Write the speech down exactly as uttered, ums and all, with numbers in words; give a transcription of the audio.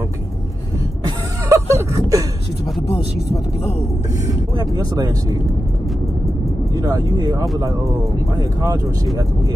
Okay. She's about to bust. She's about to blow. What happened yesterday and shit? You know, you had, I was like, um, I had called you and shit after we had.